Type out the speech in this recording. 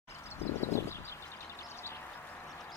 (no speech)